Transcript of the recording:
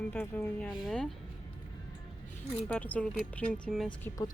Bawełniany. Bardzo lubię printy męskie pod